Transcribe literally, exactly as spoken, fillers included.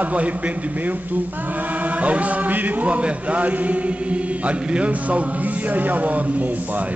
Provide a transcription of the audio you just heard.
Arrependimento, ao espírito a verdade, à criança o guia e ao órfão o pai.